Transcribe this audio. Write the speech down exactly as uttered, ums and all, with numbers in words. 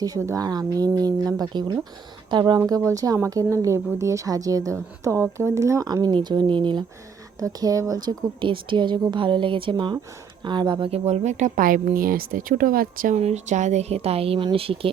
শুধু, আর আমি নিয়ে নিলাম বাকিগুলো। তারপর আমাকে বলছে আমাকে না লেবু দিয়ে সাজিয়ে দাও, তো ওকেও দিলাম, আমি নিজেও নিয়ে নিলাম। তো খেয়ে বলছে খুব টেস্টি হয়েছে, খুব ভালো লেগেছে মা। আর বাবাকে বলবো একটা পাইপ নিয়ে আসতে। ছোটো বাচ্চা মানুষ যা দেখে তাই মানে শিখে।